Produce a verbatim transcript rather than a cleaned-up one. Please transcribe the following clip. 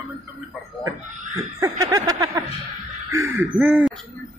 Muy barbón.